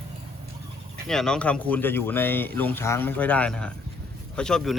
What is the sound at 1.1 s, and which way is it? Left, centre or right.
Speech, centre.